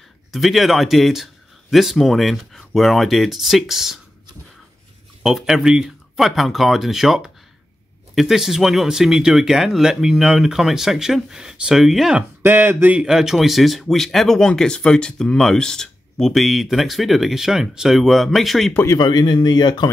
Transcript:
The video that I did this morning where I did 6 of every £5 card in the shop. If this is one you want to see me do again, let me know in the comment section. So yeah, they're the choices. Whichever one gets voted the most will be the next video that gets shown. So make sure you put your vote in the comment.